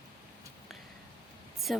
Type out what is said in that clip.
Це.